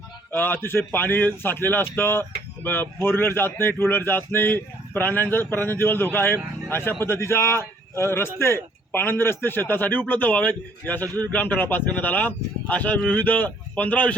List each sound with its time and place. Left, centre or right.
0.3 s speech: left